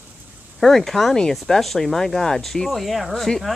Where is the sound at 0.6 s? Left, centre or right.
Centre.